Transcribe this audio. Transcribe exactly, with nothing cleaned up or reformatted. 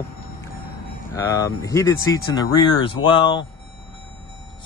Um, heated seats in the rear as well.